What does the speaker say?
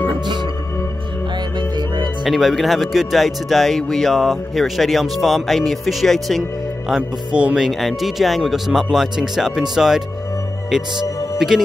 All right, my favorite. Anyway, we're going to have a good day today. We are here at Shady Elms Farm. Amy officiating. I'm performing and DJing. We've got some uplighting set up inside. It's beginning.